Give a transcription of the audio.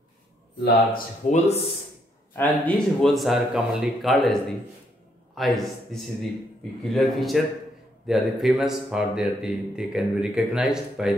Large holes, and these holes are commonly called as the eyes. This is the peculiar feature. They are the famous for their, they can be recognized by.